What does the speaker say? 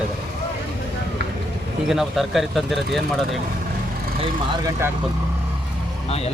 ಈಗ ನಾವು ತರಕಾರಿ ತಂದಿರೋದು ಏನು ಮಾಡೋದು ಹೇಳಿ? ಟೈಮ್ 6 ಗಂಟೆ ಆಗಿ ಬಂತು. ಹಾಂ.